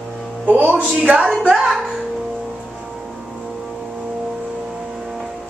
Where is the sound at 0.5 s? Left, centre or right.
Right.